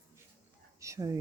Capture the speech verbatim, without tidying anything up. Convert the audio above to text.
Şöyle.